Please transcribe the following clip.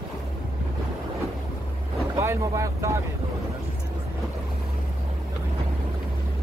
موبایل تا.